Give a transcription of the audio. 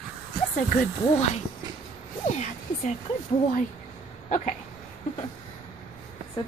That's a good boy. Yeah, he's a good boy. Okay. So.